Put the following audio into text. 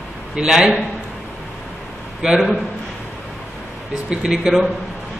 ये live curve, इस पर क्लिक करो।